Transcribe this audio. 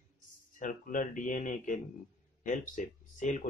Circular DNA के help से cell को।